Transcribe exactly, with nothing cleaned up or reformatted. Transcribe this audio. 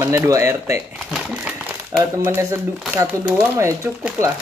Temennya dua R T. Uh, temennya sedu, satu doang mah ya cukup lah.